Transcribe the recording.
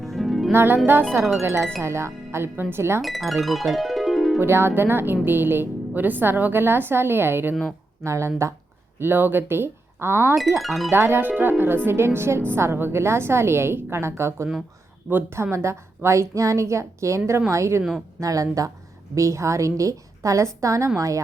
നളന്ദ സർവകലാശാല അല്പം ചില അറിവുകൾ. പുരാതന ഇന്ത്യയിലെ ഒരു സർവകലാശാലയായിരുന്നു നളന്ദ. ലോകത്തെ ആദ്യ അന്താരാഷ്ട്ര റെസിഡൻഷ്യൽ സർവകലാശാലയായി കണക്കാക്കുന്നു. ബുദ്ധമത വൈജ്ഞാനിക കേന്ദ്രമായിരുന്നു നളന്ദ. ബീഹാറിന്റെ തലസ്ഥാനമായ.